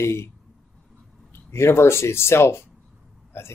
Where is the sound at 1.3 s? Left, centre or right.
Left.